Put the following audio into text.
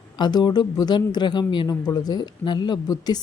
அதோடு புதன் கிரகம் எனும் பொழுது நல்ல புத்தி.